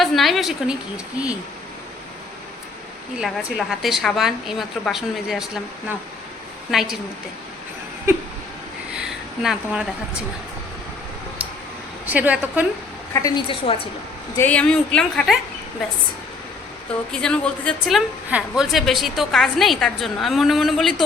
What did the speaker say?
নাই বেশিক্ষণই কি কি কি লাগাছিল হাতে সাবান, এইমাত্র বাসন মেজে আসলাম, নাও নাইটির মধ্যে। না তোমারা দেখাচ্ছি না। সেরু এতক্ষণ খাটের নিচে শোয়া ছিল, যেই আমি উঠলাম খাটে ব্যাস। তো কি যেন বলতে চাচ্ছিলাম, হ্যাঁ বলছে বেশি তো কাজ নেই তার জন্য। আমি মনে মনে বলি।